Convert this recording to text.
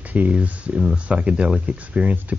In the psychedelic experience to